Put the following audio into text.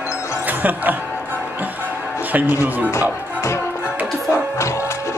Ich hänge hier nur so ab. What the fuck?